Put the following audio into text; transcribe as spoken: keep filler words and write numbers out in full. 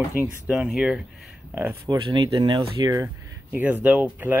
Things done here. Uh, of course, I need the nails here because double ply.